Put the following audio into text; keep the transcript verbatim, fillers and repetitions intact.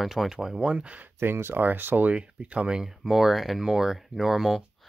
In twenty twenty-one, things are slowly becoming more and more normal.